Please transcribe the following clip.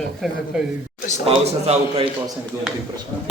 पावसाचा, अवकाळी पावसाने दोन तीन प्रश्न.